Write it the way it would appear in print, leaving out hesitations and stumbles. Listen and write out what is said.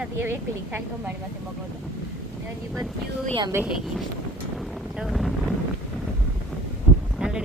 એકલી ખાઈ કમાણીમાંથી મગો તો હજી બધું અહીંયા બેસી ગયું. ચાલો.